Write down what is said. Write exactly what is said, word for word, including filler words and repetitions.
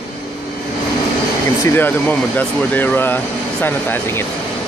You can see there at the moment, that's where they're uh, sanitizing it.